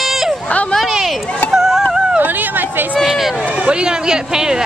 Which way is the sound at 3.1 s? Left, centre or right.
Centre.